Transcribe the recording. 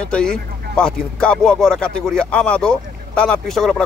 Aí, partindo. Acabou agora a categoria amador. Tá na pista agora para